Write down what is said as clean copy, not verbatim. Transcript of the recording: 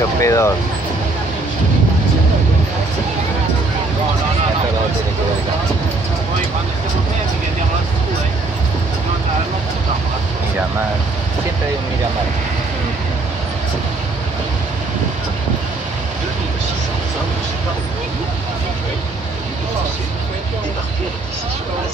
P2. Acá los hoteles que hay acá. Miramar. Siempre hay un Miramar. 2600 hommes se parlent. Débarquèrent ici sur la.